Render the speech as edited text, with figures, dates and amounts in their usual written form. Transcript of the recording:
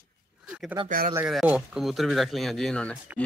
कितना प्यारा लग रहा है। ओ कबूतर भी रख लिए हैं जी इन्होंने।